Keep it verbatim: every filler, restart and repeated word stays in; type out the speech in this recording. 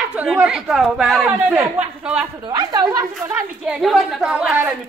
Mi wartata o ɓaara mi feetu. Wartoto, wartoto. Anda wartoto na mi jeeja. Mi wartata o ɓaara mi.